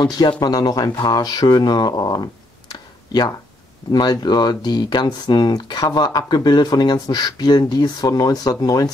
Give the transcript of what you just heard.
Und hier hat man dann noch ein paar schöne, ja, mal die ganzen Cover abgebildet von den ganzen Spielen, die es von 1990